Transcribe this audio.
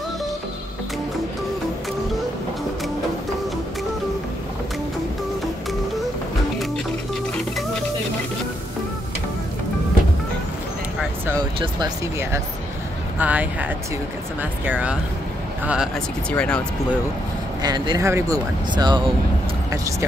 All right, so just left CVS. I had to get some mascara. As you can see right now, it's blue, and they didn't have any blue one, so I just get